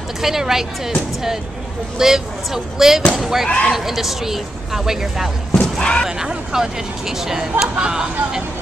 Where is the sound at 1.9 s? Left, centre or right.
Centre.